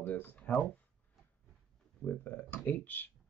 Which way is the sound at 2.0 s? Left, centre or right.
Left.